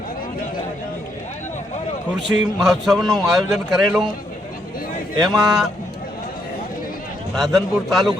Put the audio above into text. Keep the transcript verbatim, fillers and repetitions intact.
ખુરશી મહોત્સવનું આયોજન કરેલું. એમાં રાધનપુર તાલુકા.